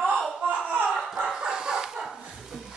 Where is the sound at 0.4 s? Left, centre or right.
Right.